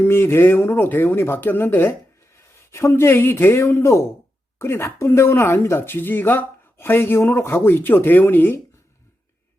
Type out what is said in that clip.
대운으로 대운이 바뀌었는데 현재 이 대운도 그리 나쁜 대운은 아닙니다. 지지가 화의 기운으로 가고 있죠. 대운이.